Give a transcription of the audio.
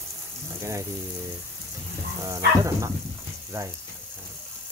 Cái này thì nó rất là nặng, dày. Đấy.